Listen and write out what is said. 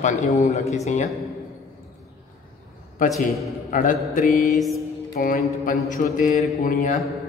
એવું હું લખીશ અહીંયા. પછી 38.75 ગુણ્યા.